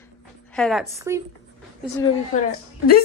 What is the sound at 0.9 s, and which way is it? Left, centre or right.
Speech, centre.